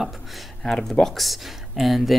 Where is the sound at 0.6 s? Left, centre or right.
Centre.